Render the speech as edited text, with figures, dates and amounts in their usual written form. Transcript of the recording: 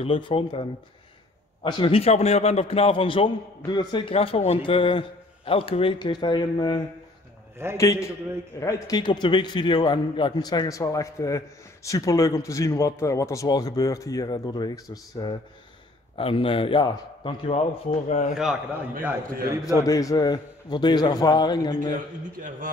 Leuk vond. En als je nog niet geabonneerd bent op het kanaal van John, doe dat zeker even, want elke week heeft hij een Rijkcake op de week. Rijkcake op de week video. En ja, ik moet zeggen, het is wel echt super leuk om te zien wat er zoal gebeurt hier door de week. Dus, ja, dankjewel voor Graag gedaan. Ja, ik jullie voor deze ervaring. Unieke ervaring.